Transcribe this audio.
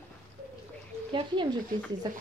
Ja wiem, że ty jesteś.